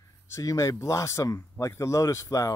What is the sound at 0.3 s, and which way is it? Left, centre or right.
Speech, left.